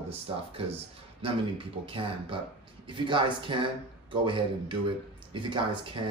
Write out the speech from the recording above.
This stuff, because not many people can, but if you guys can, go ahead and do it. If you guys can.